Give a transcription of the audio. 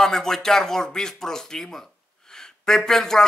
Oameni, voi chiar vorbiți prostii, mă? Pe pentru